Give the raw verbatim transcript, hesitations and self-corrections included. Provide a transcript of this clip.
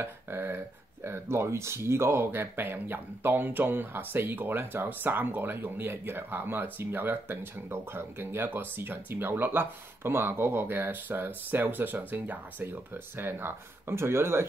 誒。誒類似嗰個嘅病人當中嚇四個咧就有三個咧用呢隻藥嚇，咁啊佔有一定程度強勁嘅一個市場佔有率啦。咁啊嗰個嘅誒 sales 上升廿四個 percent 嚇。咁除咗呢個。